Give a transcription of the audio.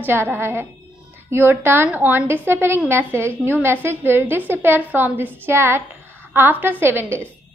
जा रहा है। Your turn on disappearing message, new message will disappear from this chat after 7 days.